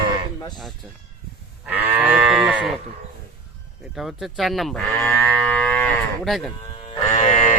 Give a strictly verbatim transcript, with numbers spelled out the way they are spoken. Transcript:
তিন মাস। আচ্ছা, সাড়ে তিন মাসের মতো। এটা হচ্ছে চার নাম্বার। আচ্ছা, উঠাই দেন।